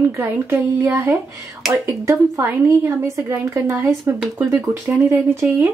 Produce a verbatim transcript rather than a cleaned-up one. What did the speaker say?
Grind कर लिया है और एकदम फाइन ही हमें इसे ग्राइंड करना है, इसमें बिल्कुल भी गुठलियां नहीं रहनी चाहिए।